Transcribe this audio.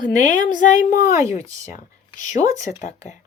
Вогнем займаються. Що це таке?